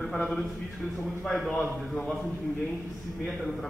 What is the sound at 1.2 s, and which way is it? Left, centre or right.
Speech, centre.